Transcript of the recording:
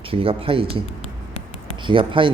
주기가 파이지. 주기가 파이.